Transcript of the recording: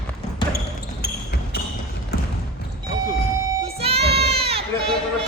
Good shot! 그래.